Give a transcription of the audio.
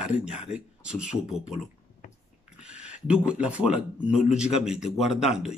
A regnare sul suo popolo. Dunque la folla, logicamente, guardando